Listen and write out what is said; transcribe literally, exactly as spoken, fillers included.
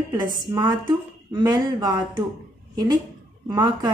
Plus ಮಾತು ಮೆಲ್ವಾತು. ಇಲ್ಲಿ ಮಕ.